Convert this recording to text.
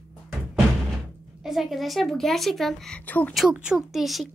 Evet arkadaşlar, bu gerçekten çok çok çok değişik.